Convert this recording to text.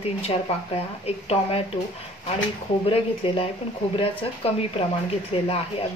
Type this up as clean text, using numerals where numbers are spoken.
3-4 पाकळ्या, एक टोमॅटो आणि खोबरं घेतलेलं आहे, पण खोबऱ्याचं कमी प्रमाण घेतलेलं आहे.